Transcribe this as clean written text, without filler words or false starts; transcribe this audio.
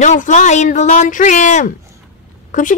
No fly in the lunchroom. 급식.